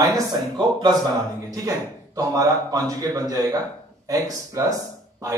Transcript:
Minus sign को plus बना देंगे, ठीक है। तो हमारा कॉन्जुगेट बन जाएगा x plus.